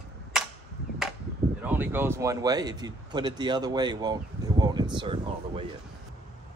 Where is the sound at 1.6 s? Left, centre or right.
Centre.